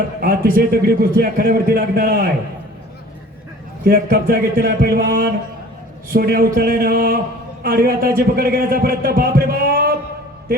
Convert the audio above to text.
अतिशय तगडी कुस्ती आखाड्यावरती लागणार आहे. तिला कब्जा घेतलेला आहे पैलवान सोन्या उचलल्यानं आडव्या हाताची पकड घेण्याचा प्रयत्न. बाप रे बाप. ते.